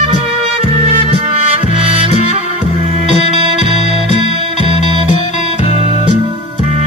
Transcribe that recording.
(no speech)